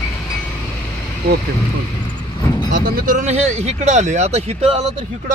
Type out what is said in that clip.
Okay. आता मित्रांनो, हे इकडं आले. आता हिथं आलं तर इकडं.